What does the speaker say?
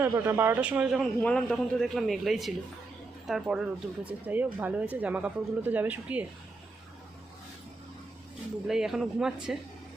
12:30 12টার সময় যখন ঘুমালাম তখন তো দেখলাম মেঘলাই ছিল, তারপরে রোদ্দুর উঠেছে। যাই হোক ভালো হয়েছে, জামা কাপড়গুলো তো যাবে শুকিয়ে। বুবলাই এখনও ঘুমাচ্ছে।